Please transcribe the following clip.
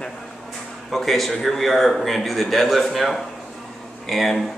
Okay, so here we are. We're going to do the deadlift now. And